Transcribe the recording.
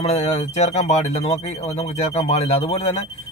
നമ്മൾ ചേർക്കാൻ പാടില്ല, നോക്കി നമുക്ക് ചേർക്കാൻ പാടില്ല. അതുപോലെ തന്നെ.